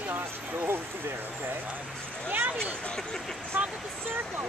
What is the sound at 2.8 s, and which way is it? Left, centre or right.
Speech, centre.